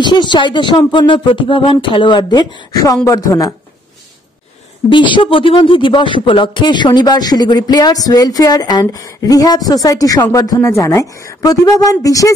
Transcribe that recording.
বিশেষ চাহিদা সম্পন্ন প্রতিভাবান খেলোয়াড়দের সংবর্ধনা। বিশ্ব প্রতিবন্ধী দিবস উপলক্ষে শনিবার Siliguri players welfare and rehab society সংবর্ধনা জানায় প্রতিভাবান বিশেষ।